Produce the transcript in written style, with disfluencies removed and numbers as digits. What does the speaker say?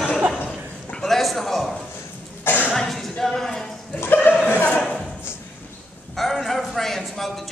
Bless her heart. You think she's a dumbass? Her and her friend smoked a